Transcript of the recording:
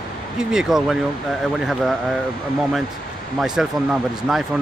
Give me a call when you have a moment. My cell phone number is 949.